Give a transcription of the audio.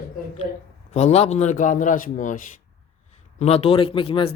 Vallahi bunları karnları açmış. Bunlar doğru ekmek yemez.